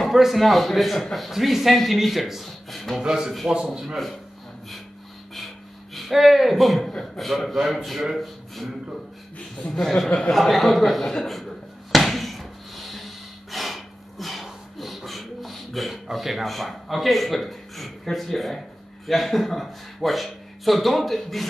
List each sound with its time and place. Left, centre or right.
0.0 s speech: centre
3.0 s a man's voice: centre
5.9 s a man's voice: centre
10.3 s a sound: centre
19.0 s speech: centre